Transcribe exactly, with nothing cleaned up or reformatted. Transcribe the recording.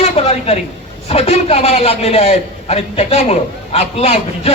पदाधिकारी झटून कामाला लागलेले आहेत आणि त्याच्यामुळं आपला विजय.